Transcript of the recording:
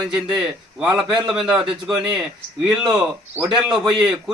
వాళ్ళ పేర్ల మీద తెచ్చుకొని వీళ్ళు ఒడేర్లో పోయి.